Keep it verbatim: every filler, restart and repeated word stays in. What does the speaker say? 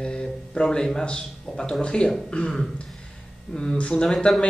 Problemas o patología. Fundamentalmente.